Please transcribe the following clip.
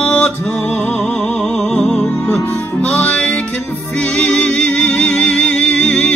Autumn, I can feel.